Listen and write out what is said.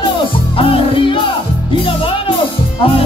Arriba y las manos.